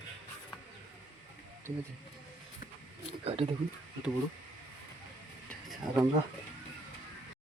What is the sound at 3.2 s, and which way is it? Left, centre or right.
Speech, right.